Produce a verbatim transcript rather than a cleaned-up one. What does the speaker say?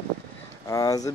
А,